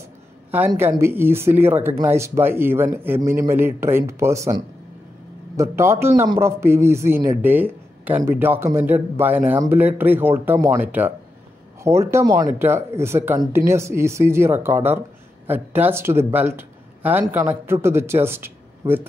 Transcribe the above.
And can be easily recognized by even a minimally trained person. The total number of PVC in a day can be documented by an ambulatory Holter monitor. Holter monitor is a continuous ECG recorder attached to the belt and connected to the chest with